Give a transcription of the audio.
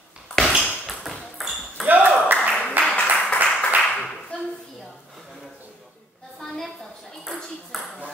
Jo! 5-4. Das war ein Netzaufschlag. Ich bin Schiedsrichter.